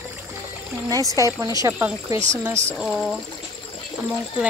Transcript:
Nice kay po ni siya pang Christmas o among.